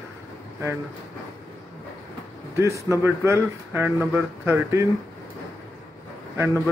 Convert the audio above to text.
And this number 12 and number 13 and number